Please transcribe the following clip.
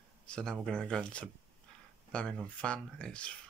So now we're going to go into Birmingham Fan. It's